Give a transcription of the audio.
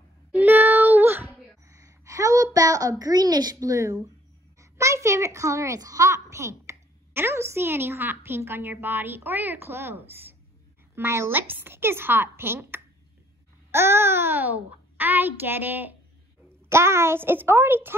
No. How about a greenish blue? My favorite color is hot pink. I don't see any hot pink on your body or your clothes. My lipstick is hot pink. Oh, I get it. Guys, it's already